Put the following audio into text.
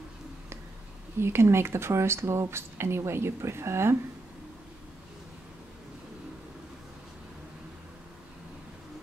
You can make the first loops any way you prefer.